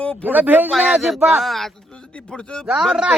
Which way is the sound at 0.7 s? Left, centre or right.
Centre.